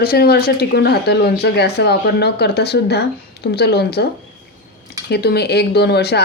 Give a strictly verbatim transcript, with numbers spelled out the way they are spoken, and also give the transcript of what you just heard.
वर्षानुवर्ष टिकून राहतं लोणचं. गॅसचा वापर न करतासुद्धा तुमचं लोणचं हे तुम्ही एक दोन वर्ष.